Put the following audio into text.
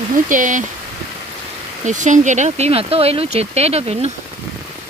Nó chè thì xong rồi đó, phí mà tôi lúc chết té đó bên nó.